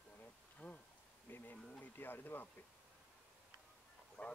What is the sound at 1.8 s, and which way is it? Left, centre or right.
Speech, left.